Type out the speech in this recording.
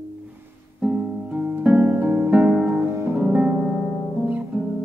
(no speech)